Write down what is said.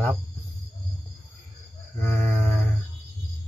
Lóc.